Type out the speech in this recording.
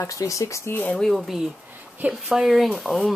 360, and we will be hip firing only.